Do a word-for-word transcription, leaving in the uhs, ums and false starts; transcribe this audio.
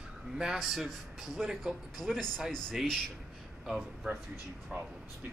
Massive political politicization of refugee problems.